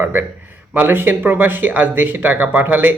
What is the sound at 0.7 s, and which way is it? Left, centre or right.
Speech, right.